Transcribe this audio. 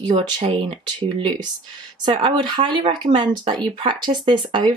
your chain too loose. So I would highly recommend that you practice this over